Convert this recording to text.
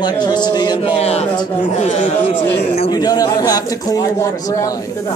Electricity involved. You don't ever have to clean your water supply.